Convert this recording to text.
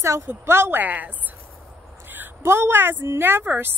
With Boaz. Boaz never